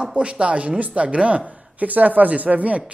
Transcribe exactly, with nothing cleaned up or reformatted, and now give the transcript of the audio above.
Uma postagem no Instagram, o que que você vai fazer? Você vai vir aqui.